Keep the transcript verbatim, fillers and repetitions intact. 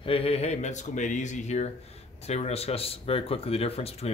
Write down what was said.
Hey, hey, hey, Med School Made Easy here. Today we're gonna discuss very quickly the difference between